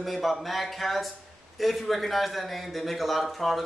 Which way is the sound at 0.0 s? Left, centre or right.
Centre.